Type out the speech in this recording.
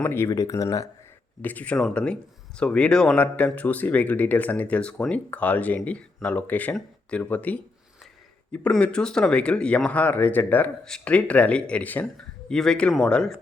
ఈ వీడియో కింద ఉన్న డిస్క్రిప్షన్లో ఉంటుంది. So video one or time చూసి వెహికల్ డీటెయిల్స్ అన్నీ తెలుసుకొని కాల్ చేయండి. నా లొకేషన్ తిరుపతి. ఇప్పుడు మీరు చూస్తున్న vehicle Yamaha RayZR street rally edition. ఈ వెహికల్ మోడల్.